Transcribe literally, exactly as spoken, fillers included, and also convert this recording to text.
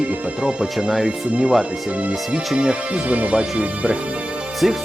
І Петро починають сумніватися в її свідченнях і звинувачують в брехні. Цих